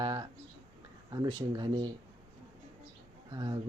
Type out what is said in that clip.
अनुषंगाने.